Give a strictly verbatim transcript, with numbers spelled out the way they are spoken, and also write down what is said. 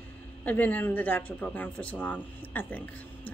I've been in the doctorate program for so long, I think.